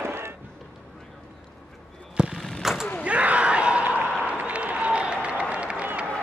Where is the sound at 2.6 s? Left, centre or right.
Centre.